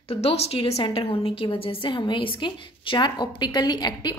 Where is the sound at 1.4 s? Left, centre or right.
Left.